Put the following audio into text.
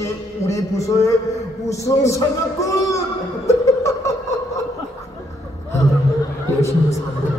우리 부서의 우승 사냥꾼! 열심히 산다.